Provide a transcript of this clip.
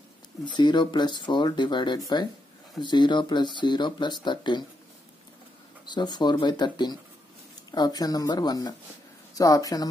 0 plus 4 divided by 0 plus 0 plus 13. So 4 by 13, option number 1. So option